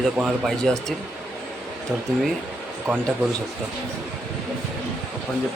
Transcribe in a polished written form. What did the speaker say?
जर कोणाला पाहिजे असतील तर तुम्ही कॉन्टॅक्ट करू शकता. आपण जे.